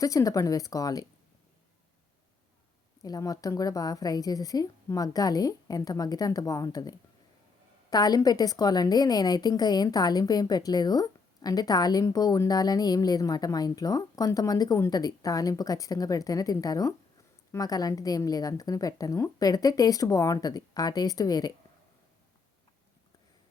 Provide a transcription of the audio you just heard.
చింతపండు వేసుకోవాలి. ఇలా మొత్తం కూడా బాగా ఫ్రై చేసేసి మగ్గాలి. ఎంత మగ్గితే అంత బాగుంటుంది. తాలింపు పెట్టేసుకోవాలండి. నేనైతే ఇంకా ఏం తాలింపు ఏం పెట్టలేదు. అంటే తాలింపు ఉండాలని ఏం లేదన్నమాట మా ఇంట్లో. కొంతమందికి ఉంటుంది తాలింపు ఖచ్చితంగా పెడితేనే తింటారు. మాకు అలాంటిది ఏం లేదు, అందుకని పెట్టను. పెడితే టేస్ట్ బాగుంటుంది, ఆ టేస్ట్ వేరే.